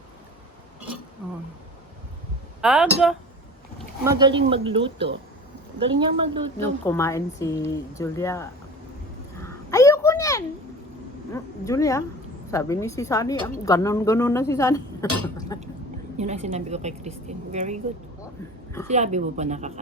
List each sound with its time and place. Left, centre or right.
2.6 s speech: centre
4.0 s a woman's voice: centre
6.6 s a woman's voice: centre
9.4 s a sound: centre
11.3 s a woman's voice: centre
16.1 s a woman's voice: right
18.9 s a woman's voice: right